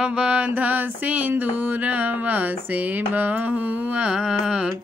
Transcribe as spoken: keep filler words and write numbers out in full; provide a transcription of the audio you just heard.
अवध सिंदूरवा से बहुआ।